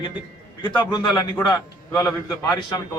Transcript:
జరిగింది. మిగతా బృందాలన్నీ కూడా ఇవాళ వివిధ పారిశ్రామిక.